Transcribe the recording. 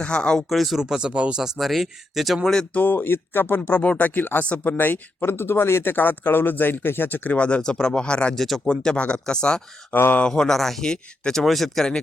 हा अवकाळी स्वरूपाचा पाऊस असणार आहे, त्याच्यामुळे तो इतका पण प्रभाव टाकील असं पण नाही. परंतु तुम्हाला येत्या काळात कळवलंच जाईल की ह्या चक्रीवादळाचा प्रभाव हा राज्याच्या कोणत्या भागात कसा होणार आहे. त्याच्यामुळे शेतकऱ्यांनी.